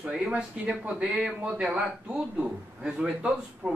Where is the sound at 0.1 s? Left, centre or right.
Centre.